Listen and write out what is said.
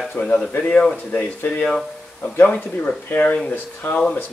To another video. In today's video, I'm going to be repairing this column. It's